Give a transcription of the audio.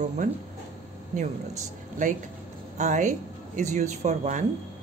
Roman numerals. Like I is used for 1,